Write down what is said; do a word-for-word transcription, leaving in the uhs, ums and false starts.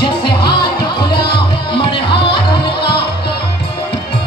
जैसे हाथ खुला मणहारन का।